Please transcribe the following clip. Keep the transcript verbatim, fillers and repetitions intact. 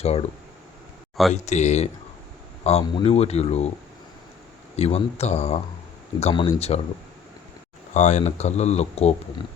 అయితే ఆ మునివర్యులు ఇవంతా గమనించాడు. ఆయన కళ్ళల్లో కోపం.